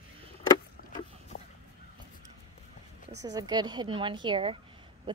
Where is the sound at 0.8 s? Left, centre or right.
Left.